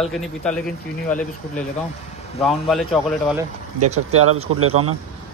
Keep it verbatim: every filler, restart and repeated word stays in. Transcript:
के नहीं पीता, लेकिन चीनी वाले बिस्कुट ले लेता हूँ, ब्राउन वाले, चॉकलेट वाले। देख सकते हैं यार, बिस्कुट लेता हूँ मैं।